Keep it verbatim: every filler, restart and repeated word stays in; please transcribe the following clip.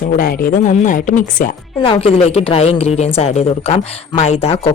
കൂടെ ആഡ് ചെയ്ത് നന്നായിട്ട് മിക്സ് ചെയ്യാം. ഇനി നമുക്കിതിലേക്ക് dry ingredients add ചെയ്ത് കൊടുക്കാം. മൈദ.